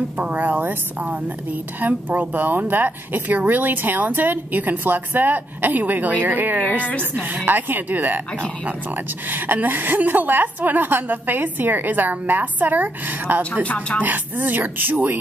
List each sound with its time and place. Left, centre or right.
0.2 s a woman's voice: right
9.3 s speech: right
13.4 s speech: centre
14.0 s speech: right